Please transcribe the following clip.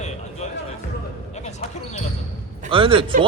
안 좋아해? 약간 4km 같잖아. 아니 근데 좋아.